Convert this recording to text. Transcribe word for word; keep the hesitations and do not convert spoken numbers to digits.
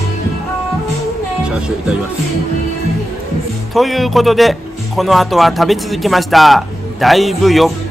チャーシューいただきます。ということで、この後は食べ続けました。だいぶ酔っ